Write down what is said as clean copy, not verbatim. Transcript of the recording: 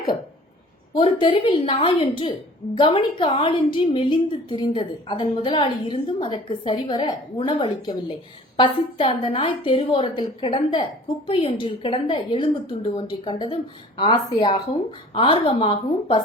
ஒரு தெருவில் நாயொன்று கவனிக்க ஆளின்றி மெலிந்து திரிந்தது. அதன் முதலாளி இருந்தும் அதற்கு சரிவர உணவளிக்கவில்லை. பசித்த அந்த நாய் தெருவோரத்தில் கிடந்த குப்பையொன்றில் கிடந்த எலும்பு துண்டு ஒன்றை கண்டதும் ஆசையாகவும் ஆர்வமாகவும்.